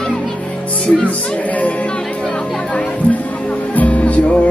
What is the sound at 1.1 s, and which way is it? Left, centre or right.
Music, left.